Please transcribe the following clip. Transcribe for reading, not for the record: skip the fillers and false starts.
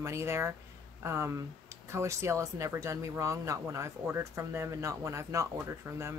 Money there. Colorciel has never done me wrong, not when I've ordered from them and not when I've not ordered from them.